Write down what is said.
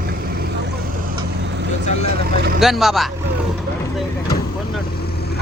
गण बाबा.